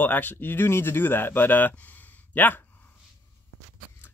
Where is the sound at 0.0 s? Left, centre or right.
Left.